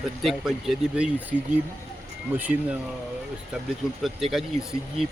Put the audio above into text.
प्रत्येक पंचायती भितर ECG machine establish करून प्रत्येकाची ECG.